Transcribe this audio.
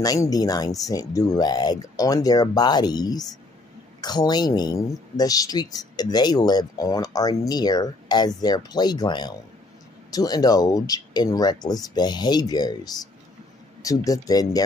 99-cent durag on their bodies, claiming the streets they live on are near as their playground to indulge in reckless behaviors to defend their